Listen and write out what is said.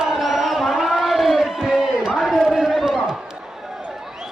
மாடு வெற்றி. மாடு வெற்றி.